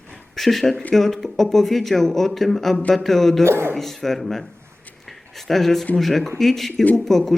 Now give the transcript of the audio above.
Przyszedł i opowiedział o tym abba Teodorowi z Ferme. Starzec mu rzekł: idź i upokój.